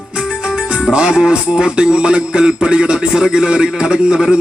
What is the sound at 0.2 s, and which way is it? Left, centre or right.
Music, right.